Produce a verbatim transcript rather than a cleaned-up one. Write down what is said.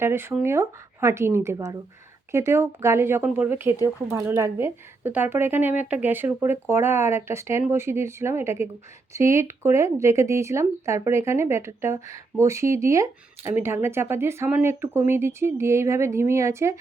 ব্যাটারের সঙ্গেও ফাটিয়ে নিতে পারো। খেতেও গালে যখন পড়বে খেতেও খুব ভালো লাগবে। তো তারপর এখানে আমি একটা গ্যাসের উপরে কড়া আর একটা স্ট্যান্ড বসিয়ে দিয়েছিলাম, এটাকে থ্রি করে রেখে দিয়েছিলাম। তারপরে এখানে ব্যাটারটা বসিয়ে দিয়ে আমি ঢাকনা চাপা দিয়ে সামান্য একটু কমিয়ে দিচ্ছি, দিয়ে এইভাবে ধিমিয়ে আছে।